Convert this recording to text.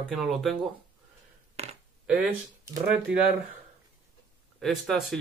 Aquí no lo tengo. Es retirar esta.